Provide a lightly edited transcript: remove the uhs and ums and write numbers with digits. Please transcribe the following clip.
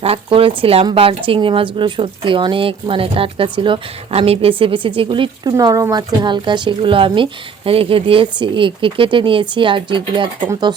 রাগ করেছিলাম, বা চিংড়ি মাছগুলো সত্যি অনেক মানে টাটকা ছিল। আমি বেছে বেছে যেগুলো একটু নরম আছে হালকা সেগুলো আমি রেখে দিয়েছি, কেটে নিয়েছি, আর যেগুলো একদম।